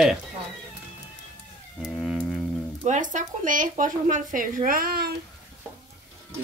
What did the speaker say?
Agora é só comer, pode arrumar no feijão.